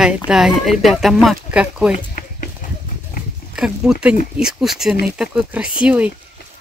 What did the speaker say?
Да, ребята, мак какой. Как будто искусственный, такой красивый.